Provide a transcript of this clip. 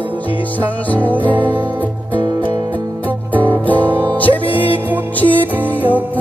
산소에 제비꽃이 피었다.